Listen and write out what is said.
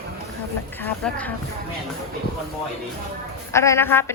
ครับนะครับนะครับ แม่นเป็นคอนวอยดิ อะไรนะคะ